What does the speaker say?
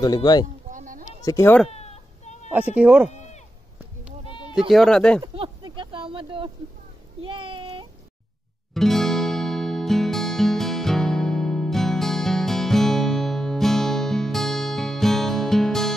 Tuligway. Si Kihor. Ah, si Kihor. Si Kihor na te. Masih kasama doon. Yay!